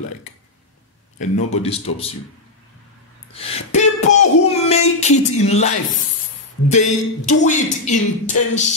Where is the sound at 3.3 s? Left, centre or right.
Centre.